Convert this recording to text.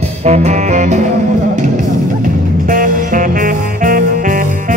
(no speech)